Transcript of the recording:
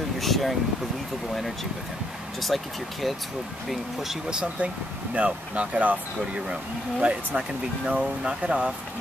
You're sharing believable energy with him. Just like if your kids were being pushy with something, no, knock it off, go to your room. Right? It's not going to be, no, knock it off.